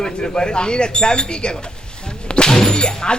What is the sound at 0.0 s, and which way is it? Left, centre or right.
Speech, left.